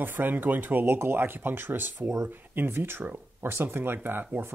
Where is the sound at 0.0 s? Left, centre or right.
Right.